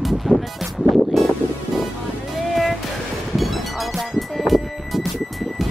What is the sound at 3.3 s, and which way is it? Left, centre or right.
Music, centre.